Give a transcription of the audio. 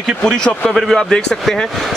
देखिए पूरी शॉप का ओवरव्यू आप देख सकते हैं।